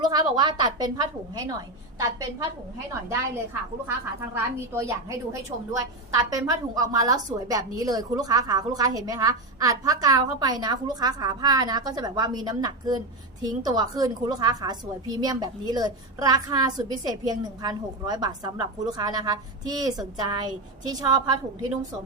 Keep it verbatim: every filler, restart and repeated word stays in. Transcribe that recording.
ลูกค้าบอกว่าตัดเป็นผ้าถุงให้หน่อย ตัดเป็นผ้าถุงให้หน่อยได้เลยค่ะ คุณลูกค้าขาทางร้านมีตัวอย่างให้ดูให้ชมด้วย ตัดเป็นผ้าถุงออกมาแล้วสวยแบบนี้เลย คุณลูกค้าขาคุณลูกค้าเห็นไหมคะอัดผ้ากาวเข้าไปนะ คุณลูกค้าขาผ้านะ ก็จะแบบว่ามีน้ำหนักขึ้น ทิ้งตัวขึ้น คุณลูกค้าขาสวยพรีเมียมแบบนี้เลย ราคาสุดพิเศษเพียง พันหกร้อย บาทสำหรับคุณลูกค้านะคะ ที่สนใจที่ชอบผ้าถุงที่นุ่งสวม